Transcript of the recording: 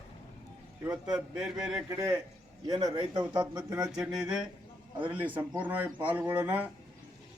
ಇವತ್ತು ಬೇರೆ ಬೇರೆ ಕಡೆ ಏನು ರೈತ ಹುತಾತ್ಮ ದಿನಾಚರಣೆ ಇದೆ, ಅದರಲ್ಲಿ ಸಂಪೂರ್ಣವಾಗಿ ಪಾಲ್ಗೊಳ್ಳೋಣ.